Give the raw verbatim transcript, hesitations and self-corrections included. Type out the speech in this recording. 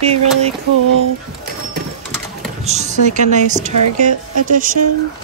Be really cool. Just like a nice Target edition.